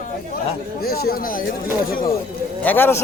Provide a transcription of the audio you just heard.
1100।